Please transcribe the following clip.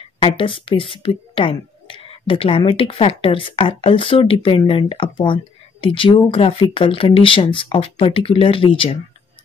at a specific time. The climatic factors are also dependent upon the geographical conditions of particular region.